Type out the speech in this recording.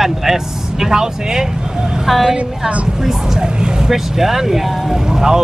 Andres. Ikaw si? I'm Christian. Christian. Yeah. Oh.